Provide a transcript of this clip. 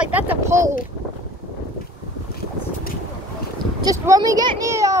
Like, that's a pole. Just when we get near